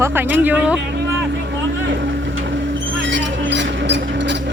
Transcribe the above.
ข่อยยังอยู่ แจกไม่ว่าเสียของเลย